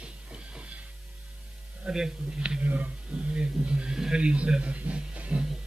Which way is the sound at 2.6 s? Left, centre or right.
Right.